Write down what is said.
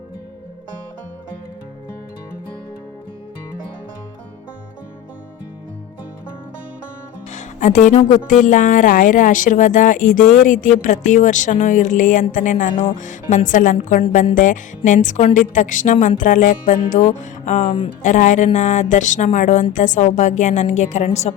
ಅದೇನೋ ಗೊತ್ತಿಲ್ಲ, ರಾಯರ ಆಶೀರ್ವಾದ ಇದೇ ರೀತಿ ಪ್ರತಿ ವರ್ಷವೂ ಇರಲಿ ಅಂತಲೇ ನಾನು ಮನಸ್ಸಲ್ಲಿ ಅಂದ್ಕೊಂಡು ಬಂದೆ. ನೆನೆಸ್ಕೊಂಡಿದ್ದ ತಕ್ಷಣ ಮಂತ್ರಾಲಯಕ್ಕೆ ಬಂದು ರಾಯರನ್ನ ದರ್ಶನ ಮಾಡುವಂಥ ಸೌಭಾಗ್ಯ ನನಗೆ ಕರೆಂಟ್.